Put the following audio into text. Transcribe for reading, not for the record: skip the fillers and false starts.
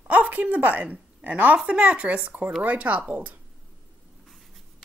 Off came the button, and off the mattress Corduroy toppled.